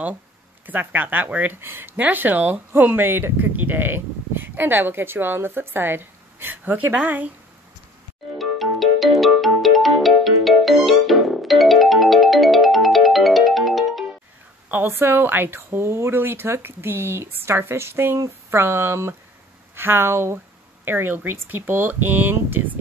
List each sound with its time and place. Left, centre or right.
0.7 s speech: right
2.0 s speech: right
8.4 s music: centre
14.7 s speech: right